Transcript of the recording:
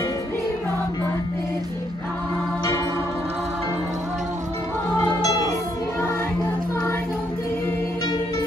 Really wrong, but really right. Oh, kiss me like a final.